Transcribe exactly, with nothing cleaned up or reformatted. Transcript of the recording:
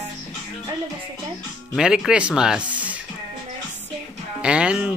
Ano ba sa dyan? Merry Christmas. And